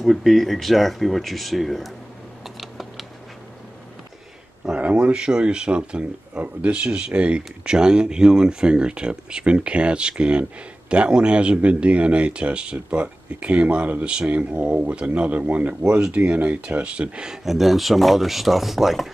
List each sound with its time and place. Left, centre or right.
0.0 s speech: centre
2.4 s typing: centre
4.7 s speech: right
17.3 s speech: centre